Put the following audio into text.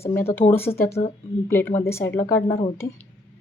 मी आता थोडंसं त्याचं प्लेटमध्ये साईडला काढणार होते.